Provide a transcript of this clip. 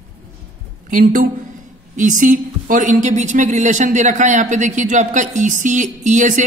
into EC, और इनके बीच में एक रिलेशन दे रखा है। यहाँ पे देखिए जो आपका EC ES।